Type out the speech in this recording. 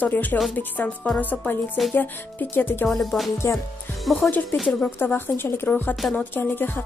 Yoshli O'zbekiston fuqarosi politsiyaga piketiga olib borilgan. Muhojir Peterburgda vaqtinchalik ro'yxatdan o'tganligi.